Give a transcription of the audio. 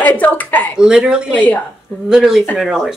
It's okay. Literally, like, literally $300.